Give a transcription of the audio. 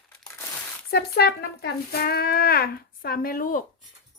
แซ่บๆนำกันจ้า สามแม่ลูก